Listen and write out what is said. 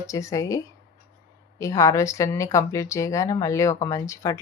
వచ్చేసాయి. ఈ హార్వెస్ట్లన్నీ కంప్లీట్ చేయగానే మళ్ళీ ఒక మంచి.